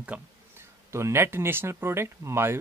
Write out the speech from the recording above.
Income. तो net national product.